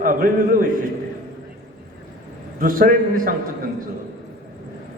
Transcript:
आगळं वेगळं वैशिष्ट्य आहे. दुसरं एक मी सांगतो त्यांचं.